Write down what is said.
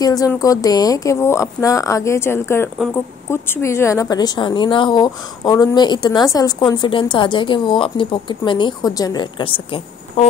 Skills उनको दें कि वो अपना आगे चलकर उनको कुछ भी जो है ना परेशानी ना हो और उनमें इतना सेल्फ कॉन्फिडेंस आ जाए कि वो अपनी पॉकेट मनी खुद जनरेट कर सकें।